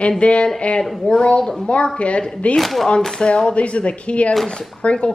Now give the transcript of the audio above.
And then at World Market, these were on sale. These are the Keogh's Crinkle